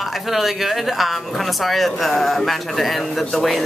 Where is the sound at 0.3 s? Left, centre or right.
Centre.